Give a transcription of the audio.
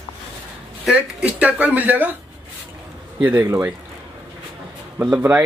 एक इस टाइप का मिल जाएगा। ये देख लो भाई, मतलब।